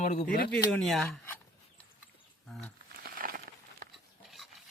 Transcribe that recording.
திருப்பி இது பண்ணியா?